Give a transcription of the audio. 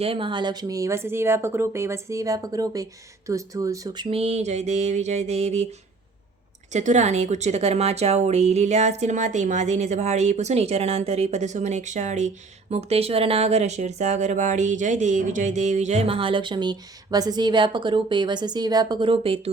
जय महालक्ष्मी. वससी व्यापक रूपे, वससी व्यापक रूपे, तू स्थूल सूक्ष्मी. जय देवी जय देवी. चतुराने कुचित कर्माच्या ओढी लिहिल्या असतील माते माझे निज भाडी, पुसुनी चरणांतरी पदसुमनेक्षाडी, मुक्तेश्वर नागर क्षीरसागर बाडी. जय देवी जय देवी जय महालक्ष्मी. वससी व्यापक रूपे, वससी व्यापक रूपे, तू.